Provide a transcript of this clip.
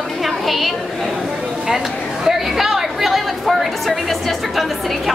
Campaign. And there you go. I really look forward to serving this district on the city council.